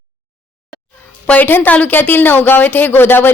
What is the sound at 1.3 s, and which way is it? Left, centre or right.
Speech, left.